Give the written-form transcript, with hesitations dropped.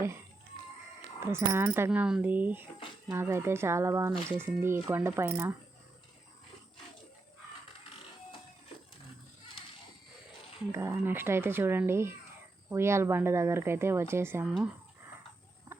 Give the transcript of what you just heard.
ప్రశాంతంగా ఉంది. నాకైతే చాలా బాగా నచ్చేసింది ఈ కొండ పైన. ఇంకా నెక్స్ట్ అయితే చూడండి, ఉయ్యాల బండ దగ్గరకు అయితే వచ్చేసాము.